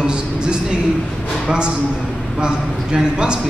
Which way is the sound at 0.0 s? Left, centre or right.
Centre.